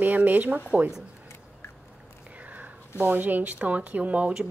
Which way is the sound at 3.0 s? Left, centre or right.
Right.